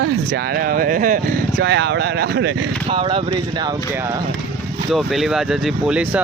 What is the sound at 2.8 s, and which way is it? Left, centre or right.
Speech, right.